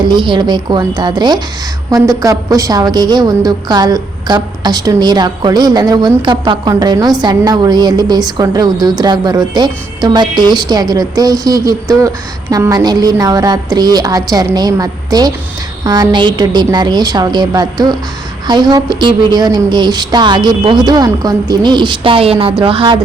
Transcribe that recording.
ಹೇಳಬೇಕು ಅಂತಾದರೆ, 1 ಕಪ್ಪು ಶಾವಿಗೆಗೆ 1.25 ಕಪ್ ಅಷ್ಟು ನೀರು ಹಾಕ್ಕೊಳ್ಳಿ. ಇಲ್ಲಾಂದರೆ 1 ಕಪ್ ಹಾಕ್ಕೊಂಡ್ರೇನು ಸಣ್ಣ ಉರಿಯಲ್ಲಿ ಬೇಯಿಸ್ಕೊಂಡ್ರೆ ಉದುದ್ರಾಗಿ ಬರುತ್ತೆ, ತುಂಬ ಟೇಸ್ಟಿಯಾಗಿರುತ್ತೆ. ಹೀಗಿತ್ತು ನಮ್ಮ ಮನೆಯಲ್ಲಿ ನವರಾತ್ರಿ ಆಚರಣೆ ಮತ್ತು ನೈಟ್ ಡಿನ್ನರ್ಗೆ ಶಾವಿಗೆ ಬಾತು. I hope ಈ ವಿಡಿಯೋ ನಿಮಗೆ ಇಷ್ಟ ಆಗಿರಬಹುದು ಅಂದ್ಕೊತೀನಿ. ಇಷ್ಟ ಏನಾದರೂ ಆದರೆ.